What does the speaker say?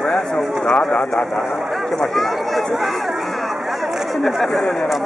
Da. Ce mașină?